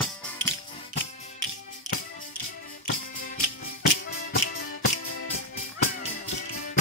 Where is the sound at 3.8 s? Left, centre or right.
Left.